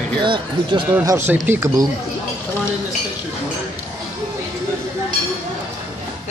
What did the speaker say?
Yeah, we just learned how to say peekaboo. Come on in this picture, Junior.